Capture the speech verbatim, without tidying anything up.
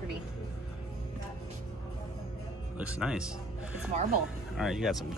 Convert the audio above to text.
Pretty. Looks nice. It's marble. All right, you got some.